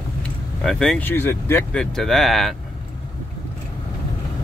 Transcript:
I think she's addicted to that.